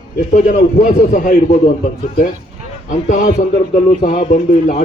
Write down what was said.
ಎಷ್ಟೋ ಜನ ಉಪವಾಸ ಸಹ ಇರ್ಬೋದು ಅಂತ ಅನ್ಸುತ್ತೆ. ಅಂತಹ ಸಂದರ್ಭದಲ್ಲೂ ಸಹ ಬಂದು ಇಲ್ಲಿ.